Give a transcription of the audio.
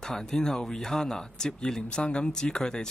壇天后 Rihanna 接二連三咁指佢哋。